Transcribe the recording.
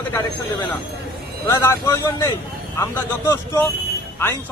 Direction দেবে না, ওরা প্রয়োজন নেই। আমরা যথেষ্ট আইন।